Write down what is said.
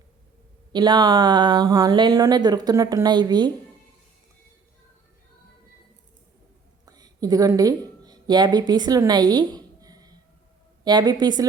ఇలా ఆన్లైన్లోనే దొరుకుతున్నట్టున్నాయి ఇవి. ఇదిగోండి 50 పీసులు ఉన్నాయి. 50 పీసులు.